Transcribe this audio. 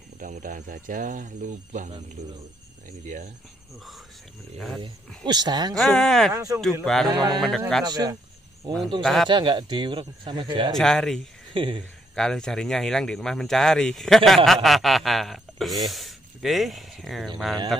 Mudah-mudahan saja lubang belut. Nah, ini dia. Saya mendekat. Langsung. Aduh, baru ngomong mendekat. Untung saja nggak diurek sama jari. Jari. Kalau jarinya hilang di rumah mencari. Oke. Oke, mantap.